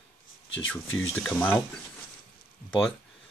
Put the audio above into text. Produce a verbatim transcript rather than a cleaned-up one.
Just refused to come out. But